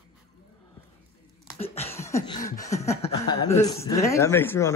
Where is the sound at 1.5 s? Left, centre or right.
Centre.